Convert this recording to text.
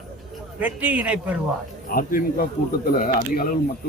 வெற்றியினை பெறுவார். அதிமுக கூட்டத்தில் அதிக அளவில் மக்கள்.